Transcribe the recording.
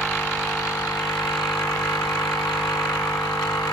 (no speech)